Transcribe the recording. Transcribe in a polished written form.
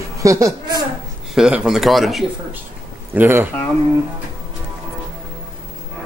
Yeah, from the cottage. Be a first. Yeah.